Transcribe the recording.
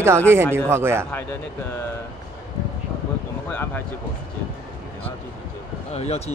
你敢有去现场看过啊？安排的那个，我们会安排解剖时间，你要进行解剖。要进。